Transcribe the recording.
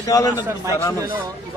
కావాలంటే.